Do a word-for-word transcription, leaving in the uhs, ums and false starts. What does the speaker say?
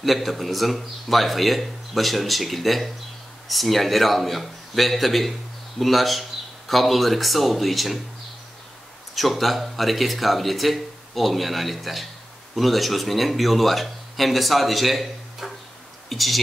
Laptopunuzun Wi-Fi'yi başarılı şekilde sinyalleri almıyor. Ve tabi bunlar kabloları kısa olduğu için çok da hareket kabiliyeti olmayan aletler. Bunu da çözmenin bir yolu var. Hem de sadece içeceğin.